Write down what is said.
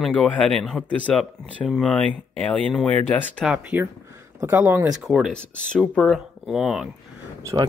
I'm gonna go ahead and hook this up to my Alienware desktop here. Look how long this cord is, super long. So I